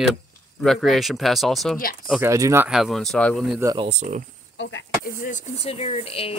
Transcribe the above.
A recreation pass also? Yes. Okay, I do not have one, so I will need that also. Okay. Is this considered a